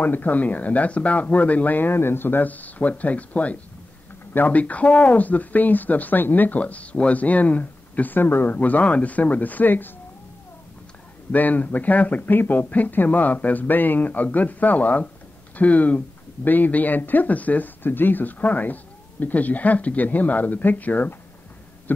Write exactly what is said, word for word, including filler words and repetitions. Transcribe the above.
To come in. And that's about where they land, and so that's what takes place. Now, because the feast of Saint Nicholas was in December, was on December the sixth, then the Catholic people picked him up as being a good fella to be the antithesis to Jesus Christ, because you have to get him out of the picture. To